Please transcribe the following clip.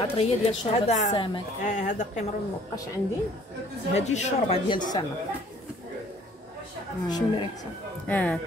عطريه ديال شوربة السمك. هذا قمرون ما بقاش عندي. هذه الشوربة ديال السمك. شمي ريحتها.